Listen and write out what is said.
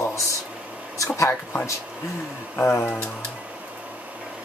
Let's go Pack-a-Punch.